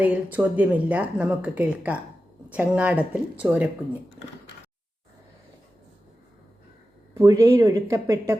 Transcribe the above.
ചോദ്യമില്ല, നമുക്ക് കേൾക്കാം. ചങ്ങാടത്തിൽ ചോരക്കുഞ്ഞ്. പുഴയിലൊഴുക്കപ്പെട്ട